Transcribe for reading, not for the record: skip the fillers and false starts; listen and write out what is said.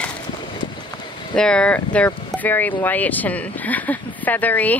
They're very light and feathery.